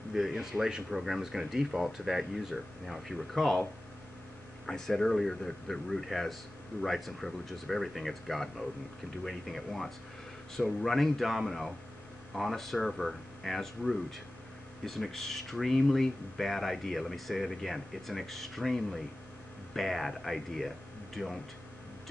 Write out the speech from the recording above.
The installation program is going to default to that user. Now, if you recall, I said earlier that root has the rights and privileges of everything. It's God mode and can do anything it wants. So running Domino on a server as root is an extremely bad idea. Let me say it again. It's an extremely bad idea. Don't